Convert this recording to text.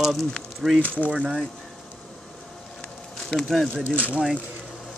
Of them, 3, 4 night. Sometimes I do blank.